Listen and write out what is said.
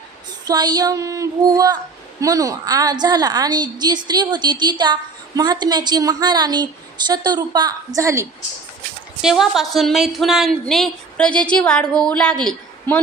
स्वायंभुव मनु झाला आणि जी स्त्री होती ती त्या महात्म्याची महाराणी शतरूपा झाली. तेव्हापासून मैथुनाने प्रजेची वाढ होऊ लागली.